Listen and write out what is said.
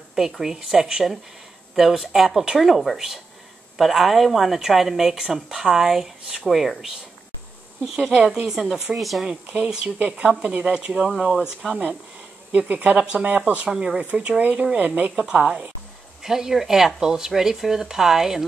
Bakery section those apple turnovers. But I want to try to make some pie squares. You should have these in the freezer in case you get company that you don't know is coming. You could cut up some apples from your refrigerator and make a pie. Cut your apples ready for the pie and